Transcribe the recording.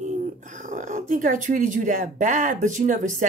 I don't think I treated you that bad, but you never sat